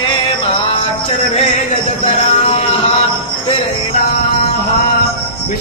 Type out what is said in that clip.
माक्षरभेदजतराः.